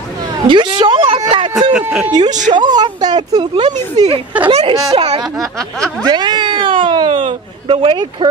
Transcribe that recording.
You show off that tooth. You show off that tooth. Let me see. Let it shine. Damn. The way it curves.